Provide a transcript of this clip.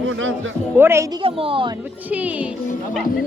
ওর এইদিকে মন, বুঝছিস?